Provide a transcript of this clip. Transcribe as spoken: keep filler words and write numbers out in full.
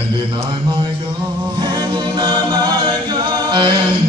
And deny my God. And deny my God. And